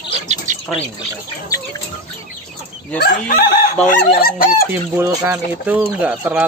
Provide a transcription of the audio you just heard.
Kering gitu. Jadi bau yang ditimbulkan itu nggak terlalu.